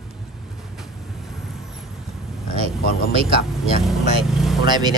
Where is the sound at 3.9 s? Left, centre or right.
Centre.